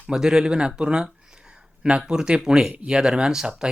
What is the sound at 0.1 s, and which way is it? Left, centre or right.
Speech, centre.